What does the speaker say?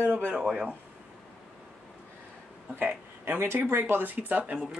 Little bit of oil. Okay, and we're going to take a break while this heats up, and we'll be